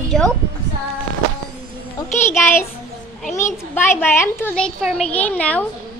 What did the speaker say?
Joke? Okay, guys. I mean, bye-bye. I'm too late for my game now.